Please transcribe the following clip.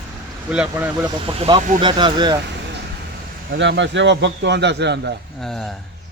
ઓલા પણ બાપુ બેઠા છે. અને અમારા સેવા ભક્તો આંધા છે આંધા. હા.